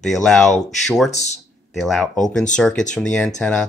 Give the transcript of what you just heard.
They allow shorts, they allow open circuits from the antenna.